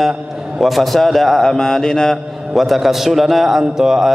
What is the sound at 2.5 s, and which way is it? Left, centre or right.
A man's voice, centre.